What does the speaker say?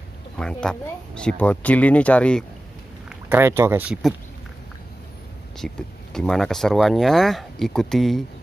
Mantap. Si bocil ini cari kreco guys, siput. Siput. Gimana keseruannya? Ikuti.